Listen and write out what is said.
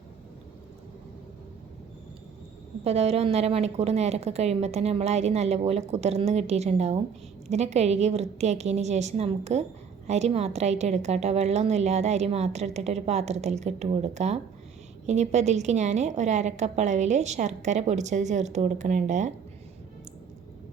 അപ്പോൾ അതൊരു 1.5 മണിക്കൂർ നേരമൊക്കെ കഴിയുമ്പോൾ തന്നെ നമ്മൾ അരി നല്ലപോലെ കുതിർന്ന് കിട്ടിയിട്ടുണ്ടാവും. ഇതിനെ കഴുകി വൃത്തിയാക്കിയതിന് ശേഷം നമുക്ക് അരി മാത്രമായിട്ട് എടുക്കാം കേട്ടോ. വെള്ളമൊന്നുമില്ലാതെ അരി മാത്രം എടുത്തിട്ട് ഒരു പാത്രത്തിലേക്ക് ഇട്ട് കൊടുക്കാം. ഇനിയിപ്പോൾ ഇതിലേക്ക് ഞാൻ ഒരു അരക്കപ്പ് അളവിൽ ശർക്കര പൊടിച്ചത് ചേർത്ത് കൊടുക്കുന്നുണ്ട്.